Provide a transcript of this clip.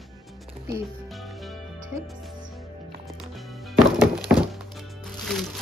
Beef tips. Beef.